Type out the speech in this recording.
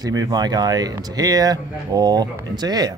Move my guy into here or into here.